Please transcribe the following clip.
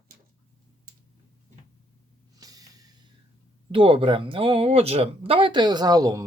Добре. Отже, давайте загалом.